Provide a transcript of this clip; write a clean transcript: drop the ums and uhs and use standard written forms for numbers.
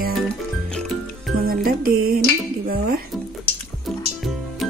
Yang mengendap di ini di bawah.